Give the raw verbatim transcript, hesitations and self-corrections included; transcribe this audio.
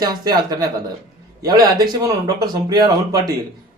हस्ते आज करण्यात आलं. यावेळी अध्यक्ष म्हणून डॉक्टर संप्रिया राहुल पाटील.